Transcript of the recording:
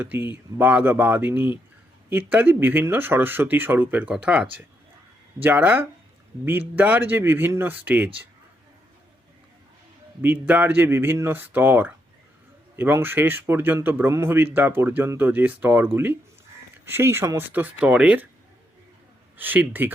বাগবাদিনী ইত্যাদি বিভিন্ন সরস্বতী স্বরূপের কথা আছে, যারা বিদ্যার যে বিভিন্ন স্টেজ, বিদ্যার যে বিভিন্ন স্তর এবং শেষ পর্যন্ত ব্রহ্মবিদ্যা পর্যন্ত যে স্তরগুলি, সেই সমস্ত স্তরের সিদ্ধি।